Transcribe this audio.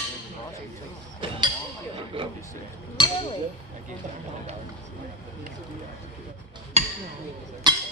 Really?